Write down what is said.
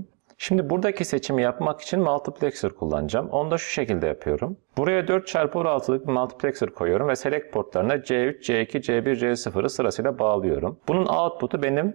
Şimdi buradaki seçimi yapmak için multiplexer kullanacağım. Onu da şu şekilde yapıyorum. Buraya 4x16'lık bir multiplexer koyuyorum ve select portlarına C3, C2, C1, C0'ı sırasıyla bağlıyorum. Bunun output'u benim